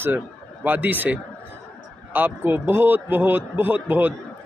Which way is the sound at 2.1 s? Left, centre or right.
Right.